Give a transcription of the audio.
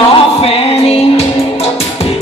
Fanny.